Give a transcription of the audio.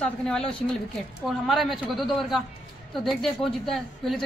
साथ करने वाला हूँ सिंगल विकेट। और हमारा मैच होगा 2-2 ओवर का, तो देखते हैं कौन जीतता है। पहले।